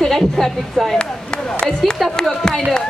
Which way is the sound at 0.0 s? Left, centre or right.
Centre.